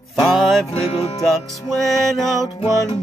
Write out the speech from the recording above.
Five little ducks went out one